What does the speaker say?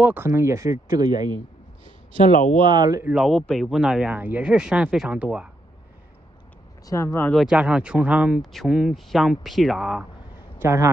挝可能也是这个原因，像老挝啊，老挝北部那边也是山非常多啊，山非常多，加上穷乡僻壤，加上。